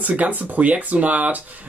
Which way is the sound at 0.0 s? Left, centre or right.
Right.